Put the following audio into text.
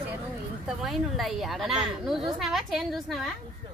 ఇంతమైన ఉన్నాయి. నువ్వు చూసినావా చేను? చూసినావా?